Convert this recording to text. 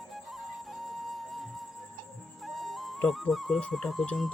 টকবক করে ফোটা পর্যন্ত।